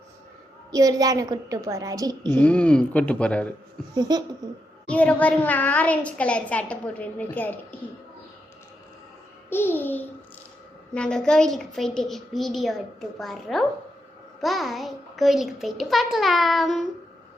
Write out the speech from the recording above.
இவர் தானே கூப்பிட்டு போறாரு. கூட்டு போகிறாரு. இவரை பாருங்களேன், ஆரஞ்சு கலர் சட்டை போட்டு இருக்காரு. நாங்கள் கோவிலுக்கு போயிட்டு வீடியோ எடுத்து பாடுறோம். பாய், கோவிலுக்கு போயிட்டு பார்க்கலாம்.